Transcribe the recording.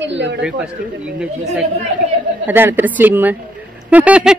Breakfast. അതാണ് ഇത്ര slim.